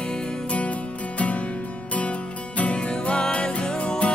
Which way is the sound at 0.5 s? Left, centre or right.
Left.